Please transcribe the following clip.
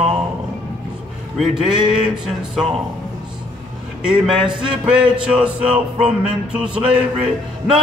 Redemption songs. Emancipate yourself from mental slavery. None.